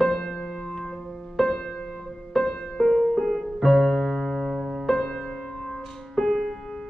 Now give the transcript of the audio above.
(no speech)